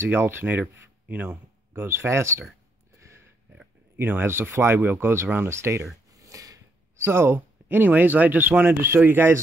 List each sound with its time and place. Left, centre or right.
0.0 s speech: right
1.0 s speech: right
1.7 s speech: right
3.9 s speech: right
6.3 s a sound: right
7.0 s speech: right